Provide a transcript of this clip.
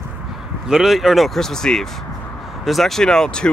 Literally, or no, Christmas Eve. There's actually now 2